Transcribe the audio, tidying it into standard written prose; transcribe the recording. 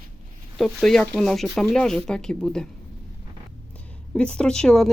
Тобто, як вона вже там ляже, так і буде. Відстрочила.